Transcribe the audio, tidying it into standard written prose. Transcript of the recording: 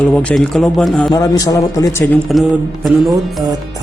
Luwag sa inyong kalooban. Maraming salamat ulit sa inyong panonood at